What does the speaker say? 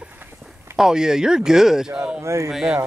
Oh yeah, you're good. Got it made now.